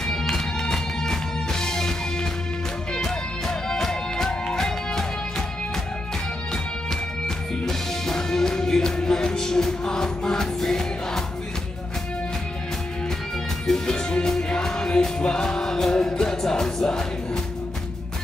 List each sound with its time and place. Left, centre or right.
0.0 s music: centre
6.5 s music: centre
13.7 s music: centre